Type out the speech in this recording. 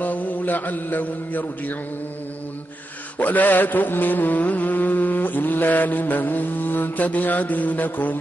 لعلهم يرجعون. ولا تؤمنوا إلا لمن تبع دينكم.